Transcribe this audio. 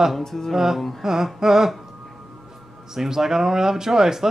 Go into the room. Seems like I don't really have a choice.